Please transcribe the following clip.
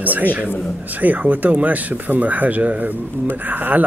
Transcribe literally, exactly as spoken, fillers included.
صحيح صحيح، هو تو ماش فما حاجة على.